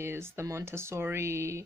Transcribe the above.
Is the Montessori.